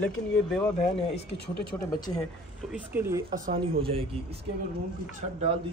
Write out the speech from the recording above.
लेकिन ये बेवा बहन है, इसके छोटे छोटे बच्चे हैं, तो इसके लिए आसानी हो जाएगी। इसके अगर रूम की छत डाल दी।